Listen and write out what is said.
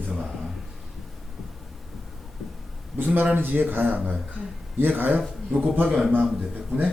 인성아. 무슨 말 하는지 이해 가요, 안 가요? 가요. 이해 가요? 요 곱하기 얼마 하면 돼? 100분의?